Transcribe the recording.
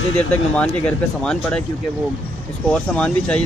इतनी देर तक नुमान के घर पे सामान पड़ा है क्योंकि वो उसको और सामान भी चाहिए।